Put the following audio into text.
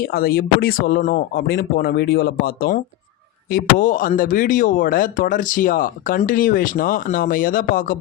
அதை எப்படி சொல்லணும் அப்படின்னு போன வீடியோவில் பார்த்தோம். இப்போது அந்த வீடியோவோட தொடர்ச்சியாக கண்டினியூவேஷனாக நாம் எதை பார்க்க